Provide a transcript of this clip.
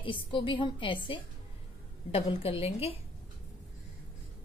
इसको भी हम ऐसे डबल कर लेंगे।